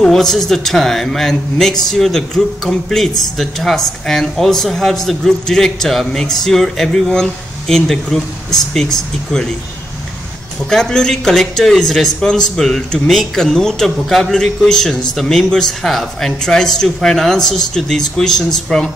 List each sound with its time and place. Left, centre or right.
0.0 s speech: centre
10.7 s speech: centre